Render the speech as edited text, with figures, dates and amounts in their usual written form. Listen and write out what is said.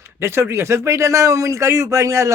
Death certificate செத்து போயிட்டேன்னா நீங்கள் கழுவி பாருங்க, அதில்.